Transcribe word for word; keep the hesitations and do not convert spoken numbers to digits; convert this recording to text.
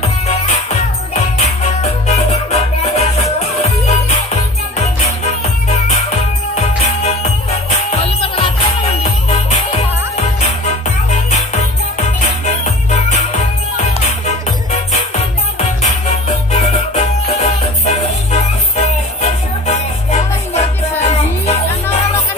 Oh, iya pada latihan nang ngendi? Malah golek bayi, ana ora loken.